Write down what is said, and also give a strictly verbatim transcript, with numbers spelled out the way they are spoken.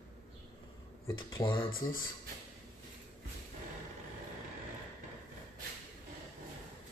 with appliances.